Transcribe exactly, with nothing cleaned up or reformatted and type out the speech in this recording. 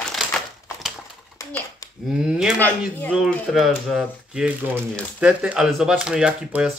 Nie. Nie ma nic z ultra rzadkiego niestety, ale zobaczmy, jaki pojazd.